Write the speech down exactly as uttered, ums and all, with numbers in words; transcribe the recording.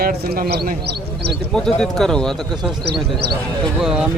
अडचण राहणार नाही. आणि ते मुदतीत करावं. आता कसं असतं माहिती आहे का, आता ब- आम्ही.